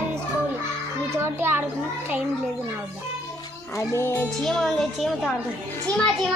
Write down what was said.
తీసుకోవాలి. మీతోటి ఆడుకున్న టైం లేదు నా వద్ద. అదే చీమ ఉంది, చీమతో ఆడుకున్నా. చీమ చీమ.